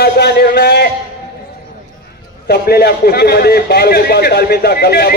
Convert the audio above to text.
असा निर्णय. संपलेल्या कुस्तीमध्ये बालगोपाल तालमीचा गल्ला.